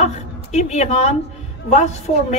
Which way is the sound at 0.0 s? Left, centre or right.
Left.